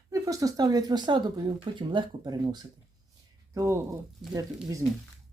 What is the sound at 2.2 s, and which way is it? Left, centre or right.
Speech, right.